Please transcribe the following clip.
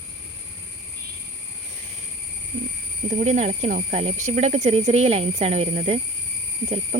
ഇതും കൂടി ഒന്ന് ഇളക്കി നോക്കാമല്ലേ. പക്ഷെ ഇവിടെയൊക്കെ ചെറിയ ചെറിയ ലൈൻസാണ് വരുന്നത്. ചിലപ്പം.